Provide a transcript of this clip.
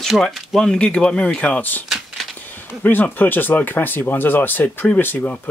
That's right, 1 gigabyte memory cards. The reason I purchased low capacity ones, as I said previously when I